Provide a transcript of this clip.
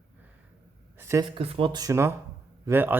Ses kısma tuşuna ve